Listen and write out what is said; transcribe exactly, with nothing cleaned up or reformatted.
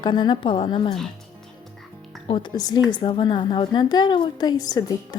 Не напала на мене. От злізла вона на одне дерево та й сидить там.